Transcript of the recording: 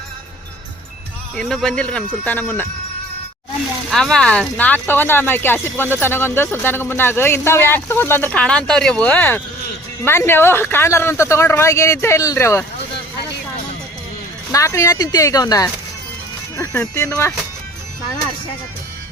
ಇನ್ನೂ ಬಂದಿಲ್ರಿ ನಮ್ಮ ಸುಲ್ತಾನ ಮುನ್ನ. ಅಮ್ಮ ನಾಲ್ಕು ತಗೊಂಡ ಅಮ್ಮ ಆಕಿ, ಆಸಿಫ್ಗೊಂದು, ತನಗೊಂದು, ಸುಲ್ತಾನಗ ಮುನ್ನಾಗ. ಇಂಥವು ಯಾಕೆ ತಗೊಂಡ್ಲ ಅಂದ್ರೆ ಕಾಣ ಅಂತವ್ರಿ ಅವು. ಮೊನ್ನೆ ಅವು ಕಾಣ್ಲಾರ್ದಂತ ತಗೊಂಡ್ರ ಒಳಗೆ ಏನಿದ್ದೇ ಇಲ್ರಿ ಅವು. ನಾಲ್ಕು ನೀನ ತಿಂತೀಯ ಈಗ ಅವನ್ನ? ತಿನ್ನುವ. ನಾನು.